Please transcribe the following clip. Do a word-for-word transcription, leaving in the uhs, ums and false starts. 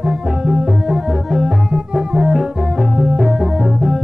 (no speech)